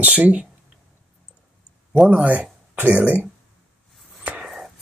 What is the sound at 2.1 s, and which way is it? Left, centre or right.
Speech, right.